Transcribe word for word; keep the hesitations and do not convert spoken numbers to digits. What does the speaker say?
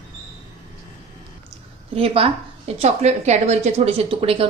तर हे पहा, चॉकलेट कॅडबरीचे थोडेसे तुकडे करून.